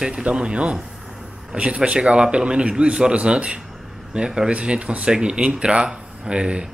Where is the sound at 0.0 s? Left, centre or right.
Centre.